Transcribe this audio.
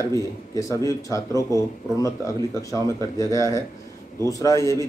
11वीं के सभी छात्रों को प्रोन्नत अगली कक्षाओं में कर दिया गया है। दूसरा ये भी।